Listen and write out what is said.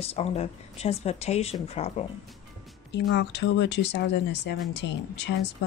On the transportation problem. In October 2017, Transport.